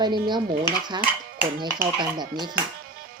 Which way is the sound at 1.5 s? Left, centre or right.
Centre.